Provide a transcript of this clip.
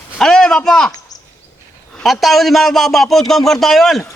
અરે બાપા, અત્યાર સુધી મારા બાપો જ કામ કરતા આવ્યો ને.